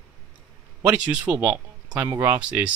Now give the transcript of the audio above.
What is useful about climographs is